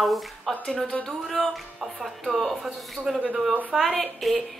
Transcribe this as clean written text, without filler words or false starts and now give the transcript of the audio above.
Ho tenuto duro, ho fatto tutto quello che dovevo fare e